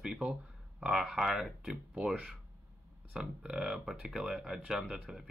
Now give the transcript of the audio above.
People are hired to push some particular agenda to the